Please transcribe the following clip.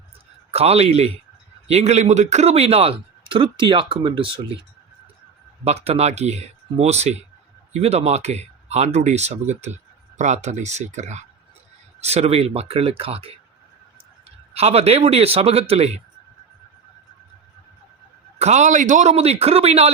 காலையிலே எங்களை உமது கிருபையினால் திருப்தியாக்கும் என்று சொல்லி பக்தனாகிய மோசே இவ்விதமாக ஆண்டவருடைய சமூகத்தில் பிரார்த்தனை செய்கிறார். இஸ்ரவேல் மக்களுக்காக அவர் தேவனுடைய சமூகத்திலே காலை தோறும் உமது கிருபையினால்.